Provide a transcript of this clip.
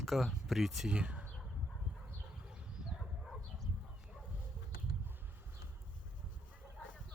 Пріції.